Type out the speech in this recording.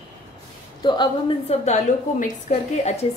तो अब हम इन सब दालों को मिक्स करके अच्छे